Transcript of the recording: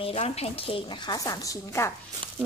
มลอนแพนเค้กนะคะ 3 ชิ้นกับ